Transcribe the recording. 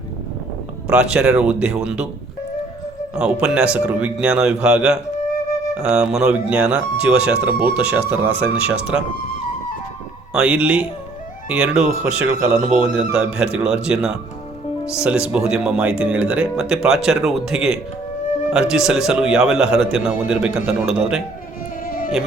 ಪ್ರಾಚಾರ್ಯರ ಹುದ್ದೆ ಒಂದು, ಉಪನ್ಯಾಸಕರು ವಿಜ್ಞಾನ ವಿಭಾಗ, ಮನೋವಿಜ್ಞಾನ, ಜೀವಶಾಸ್ತ್ರ, ಭೌತಶಾಸ್ತ್ರ, ರಸಾಯನಶಾಸ್ತ್ರ. ಇಲ್ಲಿ 2 ವರ್ಷಗಳ ಕಾಲ ಅನುಭವ ಹೊಂದಿದಂಥ ಅಭ್ಯರ್ಥಿಗಳು ಅರ್ಜಿಯನ್ನು ಸಲ್ಲಿಸಬಹುದೆಂಬ ಮಾಹಿತಿಯನ್ನು ಹೇಳಿದ್ದಾರೆ. ಮತ್ತು ಪ್ರಾಚಾರ್ಯರ ಹುದ್ದೆಗೆ ಅರ್ಜಿ ಸಲ್ಲಿಸಲು ಯಾವೆಲ್ಲ ಅರ್ಹತೆಯನ್ನು ಹೊಂದಿರಬೇಕಂತ ನೋಡೋದಾದರೆ, ಎಂ.